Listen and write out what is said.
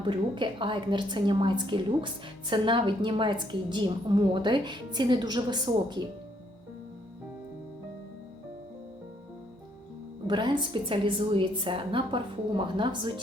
Брюки Айгнер – це німецький люкс, це навіть німецький дім моди, ціни дуже високі. Бренд спеціалізується на парфумах, на взутті.